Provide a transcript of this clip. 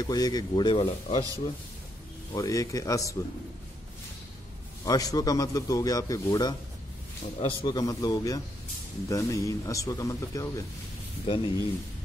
देखो एक है घोड़े वाला अश्व और एक है अश्व। अश्व का मतलब तो हो गया आपके घोड़ा और अश्व का मतलब हो गया धनहीन। अश्व का मतलब क्या हो गया? धनहीन।